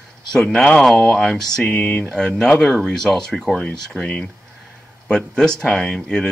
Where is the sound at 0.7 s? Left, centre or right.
Centre.